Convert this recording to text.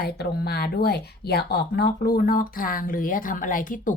ตรงมาด้วย อย่าออกนอกลู่นอกทาง หรืออย่าทำอะไรที่ตุก